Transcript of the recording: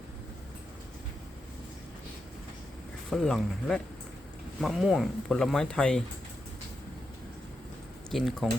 ฝรั่งและมะม่วงผลไม้ไทย กินของ